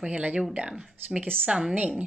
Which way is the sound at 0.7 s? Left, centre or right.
Centre.